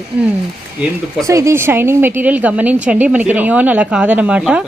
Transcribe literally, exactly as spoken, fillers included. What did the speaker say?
ఏం దుప్పట్టా. సో ఇది shining material గమనించండి. మనకి రియాన్ అలా కాదనమాట.